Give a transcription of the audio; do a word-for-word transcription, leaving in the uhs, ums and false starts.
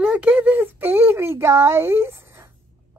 Look at this baby, guys.